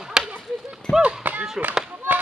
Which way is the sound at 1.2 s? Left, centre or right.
Right.